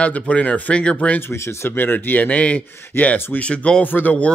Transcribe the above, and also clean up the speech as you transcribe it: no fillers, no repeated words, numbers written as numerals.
To put in our fingerprints. We should submit our DNA. Yes, we should go for the